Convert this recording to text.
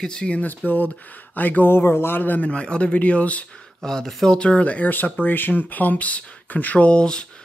You can see in this build, I go over a lot of them in my other videos. The filter, the air separation, pumps, controls.